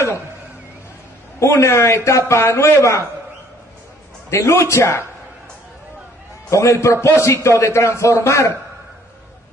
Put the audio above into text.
Una etapa nueva de lucha con el propósito de transformar.